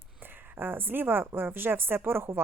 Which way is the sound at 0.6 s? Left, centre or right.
Right.